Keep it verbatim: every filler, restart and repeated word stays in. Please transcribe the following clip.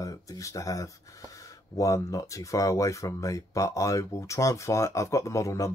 They used to have one not too far away from me, but I will try and find, I've got the model number.